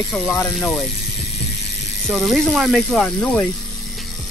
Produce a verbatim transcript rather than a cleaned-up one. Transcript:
Makes a lot of noise. So the reason why it makes a lot of noise